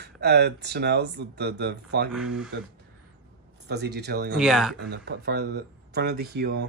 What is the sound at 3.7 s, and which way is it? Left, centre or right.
Speech, right.